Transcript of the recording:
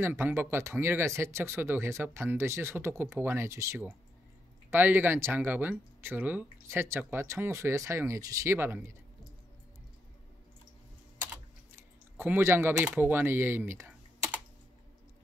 방법과 동일하게 세척 소독해서 반드시 소독 후 보관해 주시고, 빨간 장갑은 주로 세척과 청소에 사용해 주시기 바랍니다. 고무장갑의 보관의 예입니다.